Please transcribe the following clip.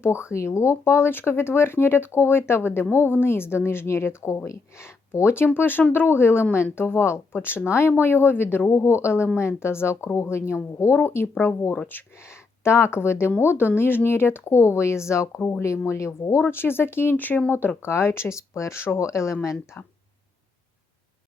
Похилу паличку від верхньої рядкової та ведемо вниз до нижньої рядкової. Потім пишемо другий елемент овал. Починаємо його від другого елемента заокругленням вгору і праворуч. Так ведемо до нижньої рядкової, заокруглюємо ліворуч і закінчуємо, торкаючись першого елемента.